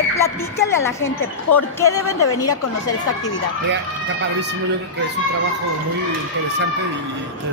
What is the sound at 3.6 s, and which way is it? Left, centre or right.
Speech, right.